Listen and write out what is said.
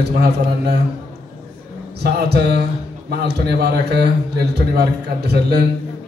ማኅፀነነ ሰዓተ መዓልቱን የባረከ ሌሊቱን ይባርክ ይቀድስልን።